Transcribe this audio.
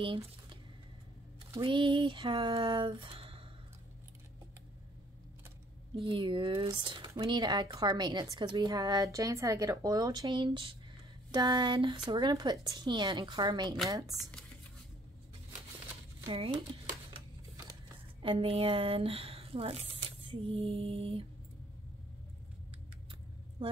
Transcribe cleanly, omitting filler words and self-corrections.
We have used, we need to add car maintenance because James had to get an oil change done. So we're going to put 10 in car maintenance. All right. And then let's see.